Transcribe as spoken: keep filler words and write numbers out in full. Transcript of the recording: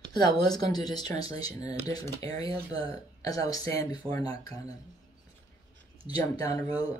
Because I was going to do this translation in a different area, but as I was saying before, and I kind of jumped down the road.